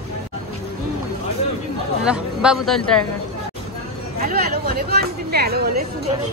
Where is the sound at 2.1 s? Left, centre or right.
Centre.